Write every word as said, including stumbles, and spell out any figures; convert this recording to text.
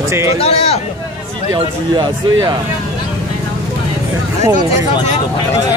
这四条字啊，水啊！